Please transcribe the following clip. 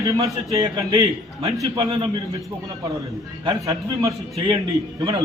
విమర్శ చేయకండి. మంచి పనులను మీరు మెచ్చుకోకుండా పర్వాలేదు, కానీ సద్విమర్శ చేయండి. ఏమైనా.